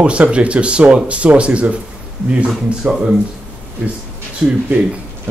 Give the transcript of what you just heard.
Whole subject of sources of music in Scotland is too big.